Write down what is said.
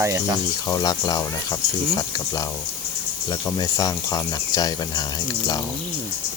ที่เขารักเรานะครับ ซื่อสัตย์กับเรา แล้วก็ไม่สร้างความหนักใจปัญหาให้กับเรา